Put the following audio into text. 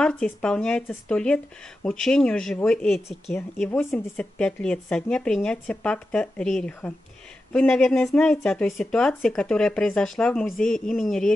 Марте исполняется 100 лет учению живой этики и 85 лет со дня принятия пакта Рериха. Вы, наверное, знаете о той ситуации, которая произошла в музее имени